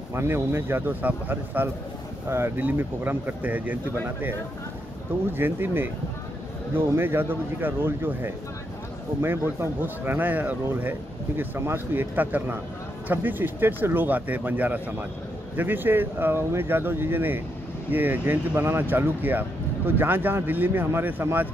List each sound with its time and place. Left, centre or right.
0.1 s speech: right
5.4 s speech: right